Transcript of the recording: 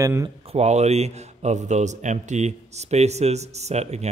Quality of those empty spaces set against.